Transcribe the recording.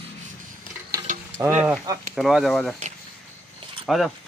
हाँ, चलो आ जाओ, आ जाओ, आ जाओ।